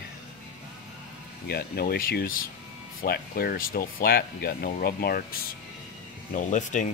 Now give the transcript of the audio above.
We got no issues. Flat clear is still flat. We got no rub marks, no lifting.